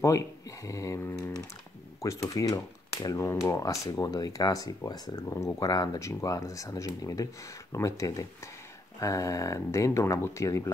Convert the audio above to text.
Poi questo filo, che è lungo a seconda dei casi, può essere lungo 40, 50, 60 cm, lo mettete dentro una bottiglia di